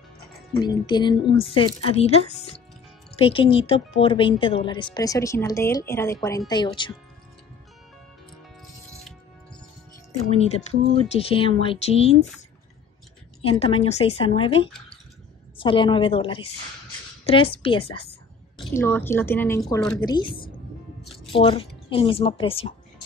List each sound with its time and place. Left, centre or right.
0.6 s speech: centre
10.3 s speech: left
13.4 s speech: centre
20.0 s speech: centre
21.1 s music: centre
21.8 s speech: centre